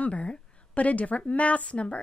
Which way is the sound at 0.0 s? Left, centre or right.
Left.